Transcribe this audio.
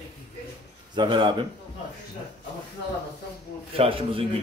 Zafer abim. Çarşımızın gülü.